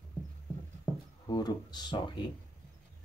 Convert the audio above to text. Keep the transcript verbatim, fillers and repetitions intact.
Huruf sahih.